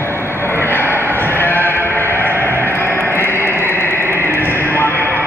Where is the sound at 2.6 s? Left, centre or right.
Left.